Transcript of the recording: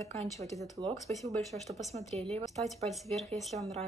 Заканчивать этот влог. Спасибо большое, что посмотрели его. Ставьте пальцы вверх, если вам нравится.